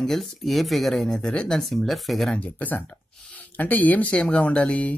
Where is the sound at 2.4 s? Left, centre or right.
Centre.